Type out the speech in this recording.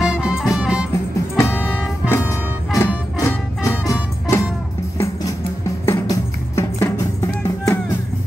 (no speech)